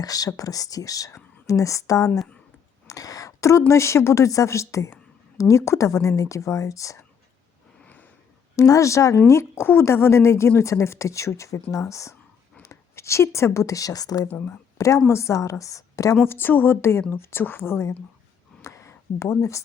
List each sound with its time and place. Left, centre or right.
0.0 s speech: left
2.8 s a sound: left
3.7 s speech: left
8.5 s a woman's voice: left
14.3 s speech: left
14.8 s speech: left
16.2 s speech: left
18.6 s a sound: left